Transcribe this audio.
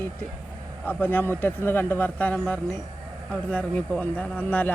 അപ്പോൾ ഞാൻ മുറ്റത്തുനിന്ന് കണ്ട് വർത്താനം പറഞ്ഞ് അവിടുന്ന് ഇറങ്ങി പോകുന്നതാണ്. അന്നാൽ.